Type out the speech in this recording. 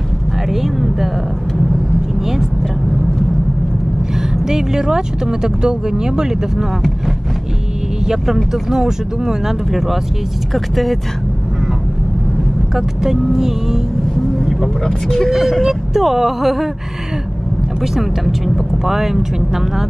Аренда, финестра. Да и в Леруа что-то мы так долго не были давно. И я прям давно уже думаю, надо в Леруа съездить. Как-то это... Как-то не по-братски. Не то. Обычно мы там что-нибудь покупаем, что-нибудь нам надо.